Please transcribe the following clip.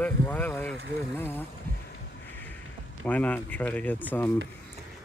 While I was doing that, why not try to get some